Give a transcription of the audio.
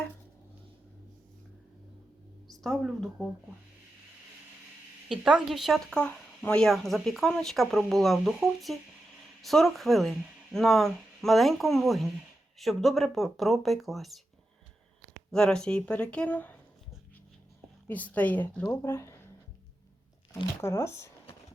Ставлю в духовку. І так, дівчатка, моя запіканочка пробула в духовці 40 хвилин на маленькому вогні, щоб добре пропеклась. Зараз я її перекину. Відстає добре. Раз.